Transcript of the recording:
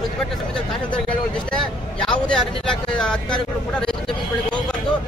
ಪ್ರತಿಭಟನೆ ಸಮಯದಲ್ಲಿ ತಹಶೀಲ್ದಾರ್ ಹೇಳುವುದಿಷ್ಟೇ, ಯಾವುದೇ ಅರಣ್ಯ ಇಲಾಖೆ ಅಧಿಕಾರಿಗಳು ಕೂಡ ರೈತರ ಜಮೀನುಗಳಿಗೆ ಹೋಗಬಾರ್ದು.